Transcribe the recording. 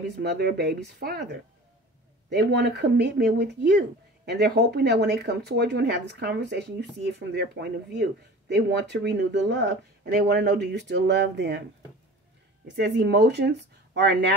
Mother or baby's father. They want a commitment with you. And they're hoping that when they come towards you and have this conversation, you see it from their point of view. They want to renew the love, and they want to know, do you still love them? It says emotions are a